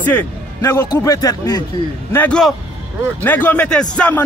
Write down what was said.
Nèg yo koupe tèt li. Nèg yo mete zam.